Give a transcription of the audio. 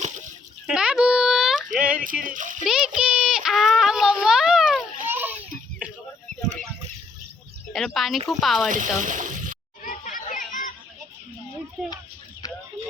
बाबू, Ricky, आ mamma, त्याला पाणी खूप आवडतं.